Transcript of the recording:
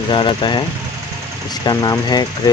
जा रहा है। इसका नाम है।